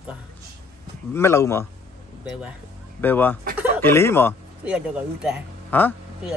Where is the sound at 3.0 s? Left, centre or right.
Centre.